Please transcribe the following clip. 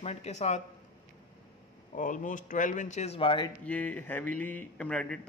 के साथ almost 12 inches wide ये हेवीली एम्ब्रॉयडर्ड।